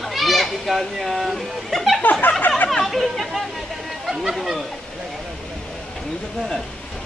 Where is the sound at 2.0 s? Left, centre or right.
Left.